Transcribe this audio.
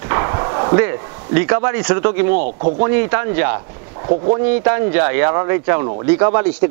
で、リカバリーする時もここにいたんじゃやられちゃうの。リカバリーして。